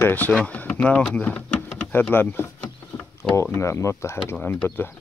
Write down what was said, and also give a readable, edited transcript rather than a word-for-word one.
Okay, so now the headlamp, or no, not the headlamp, but the